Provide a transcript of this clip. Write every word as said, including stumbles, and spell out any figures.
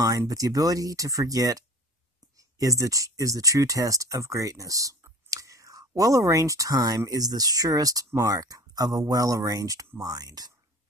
Mind, but the ability to forget is the, is the true test of greatness. Well-arranged time is the surest mark of a well-arranged mind.